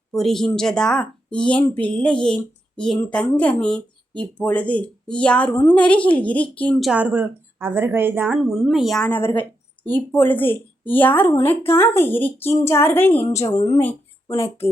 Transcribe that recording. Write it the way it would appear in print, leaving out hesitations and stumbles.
புரிகின்றதா என் பிள்ளையே, என் தங்கமே? இப்பொழுது யார் உன்னருகில் இருக்கின்றார்களோ அவர்கள்தான் உண்மையானவர்கள். இப்பொழுது யார் உனக்காக இருக்கின்றார்கள் என்ற உண்மை உனக்கு.